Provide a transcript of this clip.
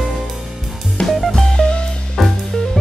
(no speech)